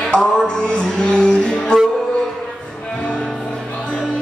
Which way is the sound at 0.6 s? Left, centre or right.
Centre.